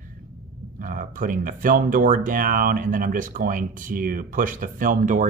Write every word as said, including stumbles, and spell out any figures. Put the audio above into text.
Uh, putting the film door down, and then I'm just going to push the film door